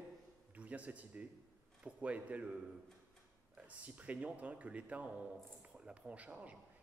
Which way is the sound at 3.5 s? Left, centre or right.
Right.